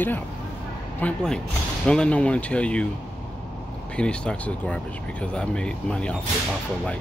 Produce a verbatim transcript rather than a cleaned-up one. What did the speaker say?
Get out. Point blank. Don't let no one tell you penny stocks is garbage, because I made money off of, off of like